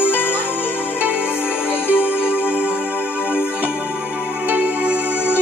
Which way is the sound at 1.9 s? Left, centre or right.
Right.